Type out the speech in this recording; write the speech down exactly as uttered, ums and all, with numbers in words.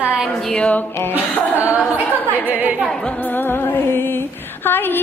Time New York and Second time, second time. Bye. Hi.